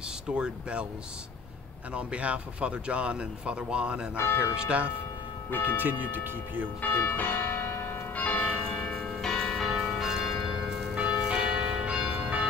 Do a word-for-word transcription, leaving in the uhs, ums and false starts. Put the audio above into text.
Restored bells. And on behalf of Father John and Father Juan and our parish staff, we continue to keep you in prayer.